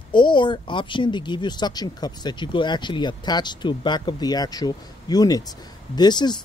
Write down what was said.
Or option, they give you suction cups that you could actually attach to the back of the actual units. This is